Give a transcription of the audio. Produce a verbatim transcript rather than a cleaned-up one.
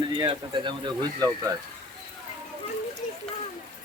आता त्याच्यामध्ये होईल लवकर.